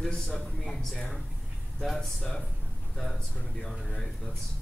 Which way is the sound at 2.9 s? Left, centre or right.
Centre.